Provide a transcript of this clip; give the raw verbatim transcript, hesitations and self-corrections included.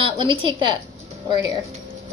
Uh, let me take that over here.